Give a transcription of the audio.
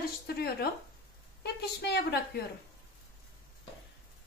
Karıştırıyorum ve pişmeye bırakıyorum.